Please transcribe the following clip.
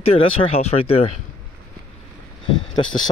There, that's her house right there. That's the